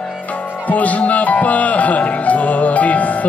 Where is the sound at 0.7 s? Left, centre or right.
Left.